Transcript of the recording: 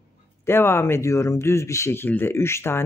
Devam ediyorum düz bir şekilde 3 tane.